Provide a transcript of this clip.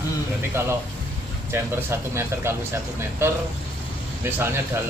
Berarti kalau chamber 1 meter kali 1 meter, misalnya dalam.